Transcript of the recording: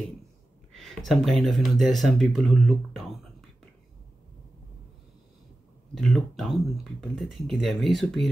Some kind of, there are some people who look down on people. They look down on people. They think they are very superior.